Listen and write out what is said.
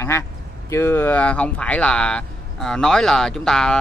Ha, chứ không phải là nói là chúng ta.